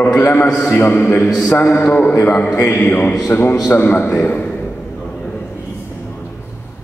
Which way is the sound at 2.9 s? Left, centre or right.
Left.